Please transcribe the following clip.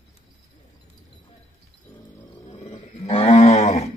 (no speech)